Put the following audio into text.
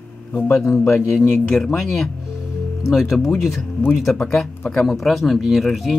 В Баден-Бадене, Германия. Но это будет, а пока мы празднуем день рождения.